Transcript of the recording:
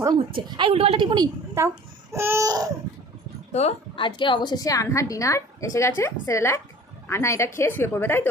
গরম হচ্ছে, এই উল্টো পাল্টা টিপুনি তাও। তো আজকে অবশেষে আনহার ডিনার এসে গেছে, সেরেল্যাক। আনহা এটা খেয়ে শুয়ে পড়বে, তাই তো?